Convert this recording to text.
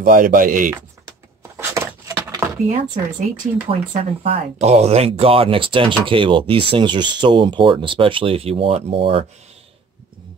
Divided by 8. The answer is 18.75. Oh, thank God, an extension cable. These things are so important, especially if you want more.